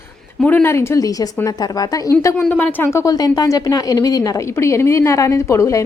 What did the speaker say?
3.5 ఇంచులు తీసేసుకున్న తర్వాత ఇంతకుముందు మన చంక కొలత ఎంత అని చెప్పిన 8.5. ఇప్పుడు 8.5 అనేది పొడుగు లైన్.